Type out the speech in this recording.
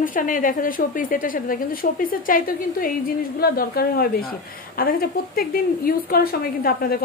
অনুষ্ঠানে দেখা যায় শোপিস এটা সেটা, কিন্তু শোপিসের চাইতেও কিন্তু এই জিনিসগুলো দরকার হয় বেশি। আর দেখা যায় প্রত্যেক দিন ইউজ করার সময় কিন্তু আপনাদের।